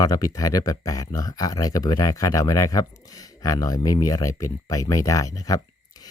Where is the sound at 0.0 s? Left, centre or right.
Centre.